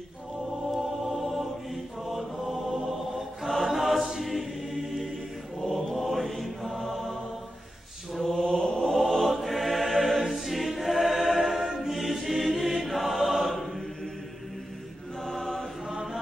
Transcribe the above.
人々の悲しい思いが昇天して虹になる。